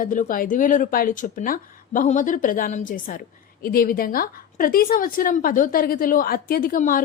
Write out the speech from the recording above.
విద్యార్థులకు 5,000 రూపాయల చొప్పున బహుమతులు ప్రదానం చేశారు. ఇదే విధంగా ప్రతి సంవత్సరం 10వ తరగతిలో అత్యధిక మార్కులు.